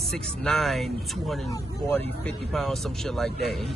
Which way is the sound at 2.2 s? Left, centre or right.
Centre.